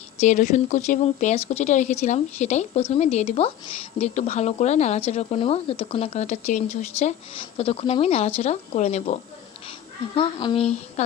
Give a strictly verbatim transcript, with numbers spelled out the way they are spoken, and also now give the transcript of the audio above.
যে রসুন কুচি এবং পেঁয়াজ কুচিটা রেখেছিলাম সেটাই প্রথমে দিয়ে দিব। দিয়ে একটু ভালো করে নাড়াচাড়া করে নেবো, যতক্ষণ না কালারটা চেঞ্জ হচ্ছে ততক্ষণ আমি নাড়াচাড়া করে নেব। দেখো আমি।